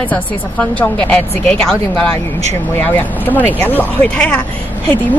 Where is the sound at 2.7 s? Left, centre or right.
Left.